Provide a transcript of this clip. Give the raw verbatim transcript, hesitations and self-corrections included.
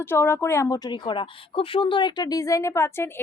চওড়া করে এমব্রয়ডারি করা, খুব সুন্দর একটা ডিজাইনে পাচ্ছেন।